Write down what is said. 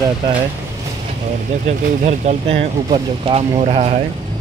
रहता है। और देख सकते हैं उधर चलते हैं, ऊपर जो काम हो रहा है।